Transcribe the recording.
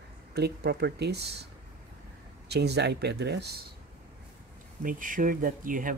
Click properties, change the IP address. Make sure that you have